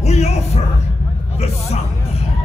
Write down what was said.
We offer the sun.